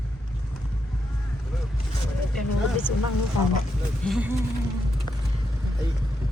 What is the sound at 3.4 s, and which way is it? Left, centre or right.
Speech, left.